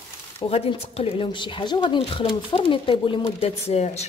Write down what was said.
وغادي نتقلوا عليهم شي حاجة وغادي ندخلهم الفرن يطيبوا لمدة.